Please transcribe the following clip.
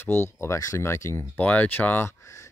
Of actually making biochar.